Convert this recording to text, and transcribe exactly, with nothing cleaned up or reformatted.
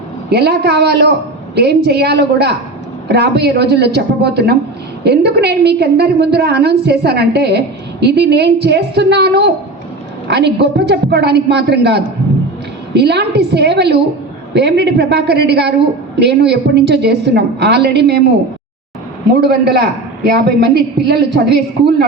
ఎలా కావాలో, ఏం చేయాలో కూడా రాబోయే రోజుల్లో చెప్పబోతున్నాం. ఎందుకు నేను మీకు అందరి ముందర అనౌన్స్ చేశానంటే, ఇది నేను చేస్తున్నాను అని గొప్ప చెప్పుకోవడానికి మాత్రం కాదు. ఇలాంటి సేవలు వేమిరెడ్డి ప్రభాకర్ రెడ్డి గారు, నేను ఎప్పటి నుంచో చేస్తున్నాం. ఆల్రెడీ మేము మూడు వందల యాభై మంది పిల్లలు చదివే స్కూల్.